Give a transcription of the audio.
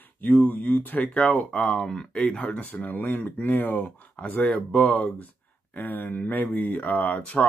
You take out Aidan Hutchinson and Lee McNeil, Isaiah Buggs, and maybe Charles.